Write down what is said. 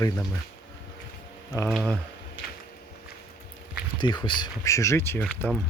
А в тих ось общежитиях там.